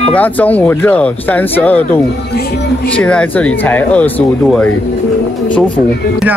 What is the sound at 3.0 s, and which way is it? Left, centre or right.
Speech, centre.